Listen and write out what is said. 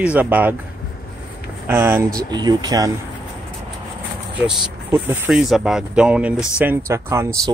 Freezer bag, and you can just put the freezer bag down in the center console.